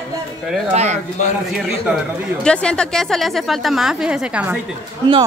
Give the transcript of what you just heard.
Pero es una sierrita de rodillo. Yo siento que eso le hace falta más, fíjese, cama. ¿Aceite? No.